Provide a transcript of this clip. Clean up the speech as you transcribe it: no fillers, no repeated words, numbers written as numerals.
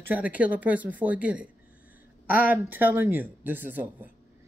Try to kill a person before I get it. I'm telling you, this is over.